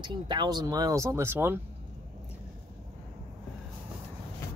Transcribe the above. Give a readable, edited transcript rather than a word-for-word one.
19,000 miles on this one.